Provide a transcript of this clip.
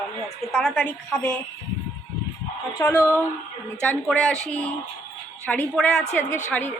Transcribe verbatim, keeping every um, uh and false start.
আমি আজকে তাড়াতাড়ি খাবে। তা চলো আমি চান করে আসি। শাড়ি পরে আছি আজকে, শাড়ি।